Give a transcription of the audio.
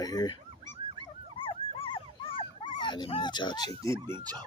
Right here. All right, let me let y'all check this bitch out.